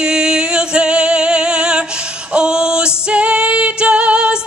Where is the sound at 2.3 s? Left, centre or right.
Centre.